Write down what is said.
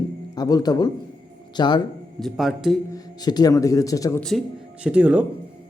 আবোল তাবোল 4 যে পার্টটি সেটি আমরা দেখে দেওয়ার চেষ্টা করছি। সেটি হলো।